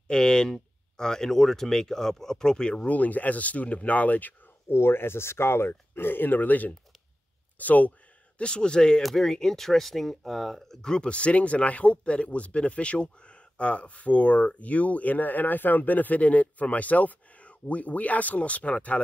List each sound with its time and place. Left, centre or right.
0.1 s speech: centre
2.9 s speech: left
4.6 s speech: left
8.4 s speech: centre